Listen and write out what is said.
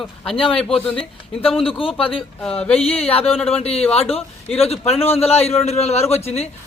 అన్యాయం అయిపోతుంది. ఇంత ముందుకు 1050 ఉన్నటువంటి వార్డు ఈరోజు 1222, 24 వరకు వచ్చింది.